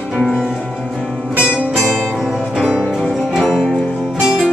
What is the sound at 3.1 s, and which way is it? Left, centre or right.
Music, centre.